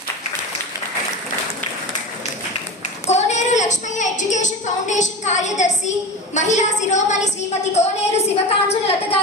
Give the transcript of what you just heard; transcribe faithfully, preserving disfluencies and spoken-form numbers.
కోనేరు Lakshmaiah education foundation కార్యదర్శి, మహిళా శిరోమణి శ్రీమతి కోనేరు శివకాంచన లత.